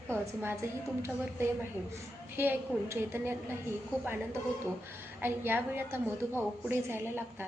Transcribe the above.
माझंही तुमच्यावर प्रेम आहे. हे ऐकून चैतन्यालाही खूप आनंद होतो आणि यावेळी आता मधुभाऊ पुढे जायला लागतात.